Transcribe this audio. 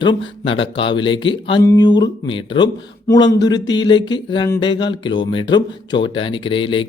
നടക്കാവിലേക്ക് 500 മീറ്ററും മുളന്തുരുത്തിയിലേക്ക് 2.25 കിലോമീറ്ററും ചോറ്റാനിക്കരയിലേക്ക്.